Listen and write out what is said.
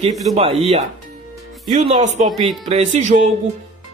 Equipe do Bahia. E o nosso palpite para esse jogo.